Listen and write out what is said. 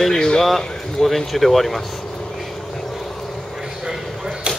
メニューは午前中で終わります。